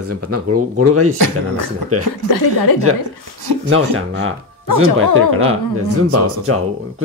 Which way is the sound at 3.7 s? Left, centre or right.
Right.